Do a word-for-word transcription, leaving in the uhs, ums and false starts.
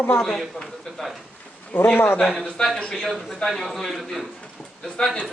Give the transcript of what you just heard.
Громада. Є питання. Громада. Є питання. Достатньо, що є питання одної людини. Достатньо.